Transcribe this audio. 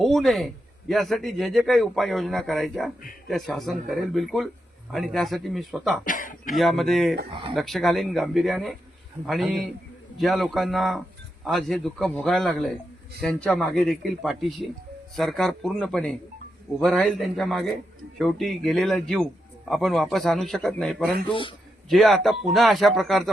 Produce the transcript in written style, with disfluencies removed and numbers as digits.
होऊ नये यासाठी जे जे काही उपाययोजना करायच्या त्या शासन करेल बिलकुल. आणि त्यासाठी मी स्वतः यामध्ये लक्ष घालेन गांभीर्याने. आणि ज्या लोकांना आज हे दुःख भोगायला लागलंय त्यांच्या मागे देखील पाठीशी सरकार पूर्णपणे उभं राहील त्यांच्या मागे. शेवटी गेलेला जीव आपण वापस आणू शकत नाही, परंतु जे आता पुन्हा अशा प्रकारचा.